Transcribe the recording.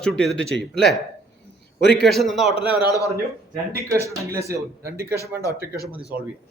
Substitute ചെയ്തിട്ട് ചെയ്യും, അല്ലേ? ഒരു ഇക്വേഷൻ തന്നാൽ ഉടനെ ഒരാൾ പറഞ്ഞു, രണ്ട് ഇക്വേഷൻ ഉണ്ടെങ്കിലേ സോൾവ്. രണ്ട് ഇക്വേഷൻ വേണ്ട, ഒറ്റ ഇക്വേഷൻ മതി സോൾവ് ചെയ്യാം.